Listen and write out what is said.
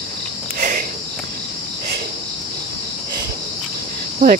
Poi.